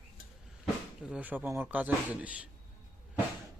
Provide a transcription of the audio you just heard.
এগুলো সব আমার কাজের জিনিস।